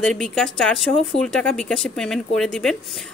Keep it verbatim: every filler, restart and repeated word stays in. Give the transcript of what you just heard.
বিকাশ charge সহ ফুল টাকা বিকাশে পেমেন্ট করে দিবেন।